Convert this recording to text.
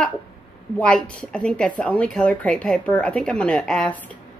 White. I think that's the only color crepe paper. I think I'm going to ask.